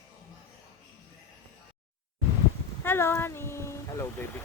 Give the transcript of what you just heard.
Hello, honey. Hello, baby.